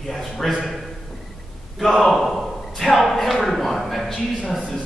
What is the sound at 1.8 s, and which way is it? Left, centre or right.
A man's voice, centre.